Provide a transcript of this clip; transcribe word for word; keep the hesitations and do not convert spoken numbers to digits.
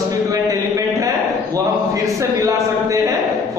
Constituent element है वो हम फिर से मिला सकते हैं।